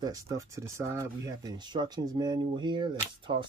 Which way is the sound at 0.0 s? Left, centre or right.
Centre.